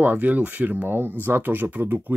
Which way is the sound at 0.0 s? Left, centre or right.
Right.